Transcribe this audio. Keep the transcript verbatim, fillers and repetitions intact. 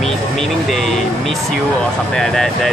Meaning they miss you or something like that.